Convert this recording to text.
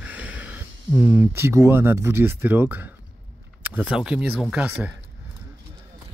Tiguana 20 rok. Za całkiem niezłą kasę.